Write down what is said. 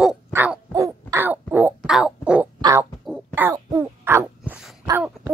Ow, ow, ow, ow, ow, ow, ow, ow, ow, ow.